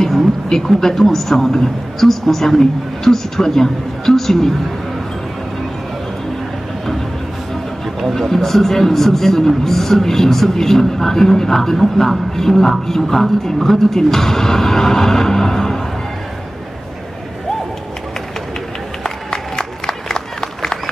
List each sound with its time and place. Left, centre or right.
0.5 s speech: centre
8.0 s speech: centre
19.0 s a sound: centre